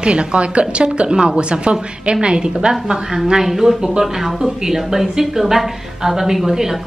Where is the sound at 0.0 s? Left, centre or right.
Right.